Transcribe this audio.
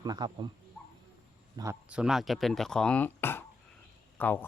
นะครับผม นะครับ ส่วนมากจะเป็นแต่ของ เก่า